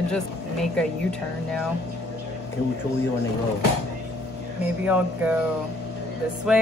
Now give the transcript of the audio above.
Just make a U-turn now. Okay, which way you want to go? Maybe I'll go this way.